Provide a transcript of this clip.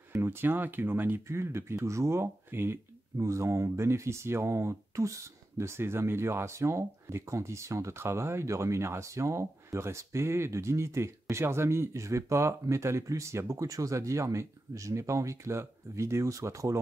Qui nous tient, qui nous manipule depuis toujours, et nous en bénéficierons tous de ces améliorations des conditions de travail, de rémunération, de respect, de dignité. Mes chers amis, je ne vais pas m'étaler plus, il y a beaucoup de choses à dire, mais je n'ai pas envie que la vidéo soit trop longue.